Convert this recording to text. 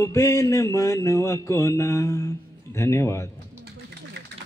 Ben मनवा कोना। धन्यवाद।